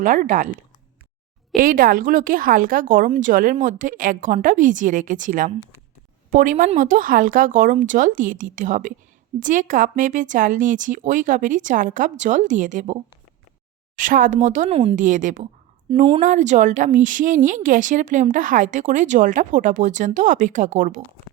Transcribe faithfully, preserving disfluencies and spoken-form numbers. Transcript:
ডাল। এই ডালগুলোকে হালকা গরম জলের মধ্যে এক ঘন্টা ভিজিয়ে রেখেছিলাম। পরিমাণ মতো হালকা গরম জল দিয়ে দিতে হবে। যে কাপ মেপে চাল নিয়েছি ওই কাপেরই চার কাপ জল দিয়ে দেব। স্বাদ মতো নুন দিয়ে দেব। নুন আর জলটা মিশিয়ে নিয়ে গ্যাসের ফ্লেমটা হাইতে করে জলটা ফোটা পর্যন্ত অপেক্ষা করব।